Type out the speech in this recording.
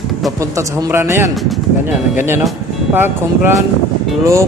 Papunta sa home run na yan. Ganyan, ganyan, no? Park, home run, loop.